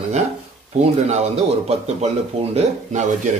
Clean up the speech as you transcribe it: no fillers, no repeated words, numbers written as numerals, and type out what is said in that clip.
பூண்டு நான் வந்து ஒரு 10 பல்லு பூண்டு நான் வச்சிருக்கேன்.